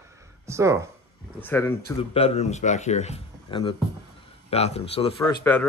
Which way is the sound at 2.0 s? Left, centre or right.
Left.